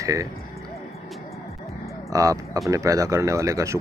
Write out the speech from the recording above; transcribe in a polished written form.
है। आप अपने पैदा करने वाले का।